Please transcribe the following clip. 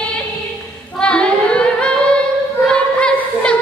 By her own.